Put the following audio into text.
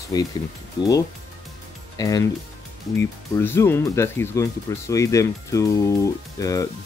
Persuade him to duel, and we presume that he's going to persuade them to